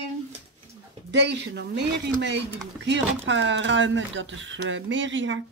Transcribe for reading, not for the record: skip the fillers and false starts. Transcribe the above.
Deze nam Mary mee, die moet ik hier op ruimen. Dat is Mary haar.